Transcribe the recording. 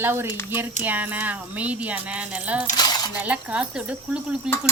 நல்லா ஒரு இயற்கையான அமைதியான நல்லா நல்லா காற்றோட குளு குளு குளு குளு.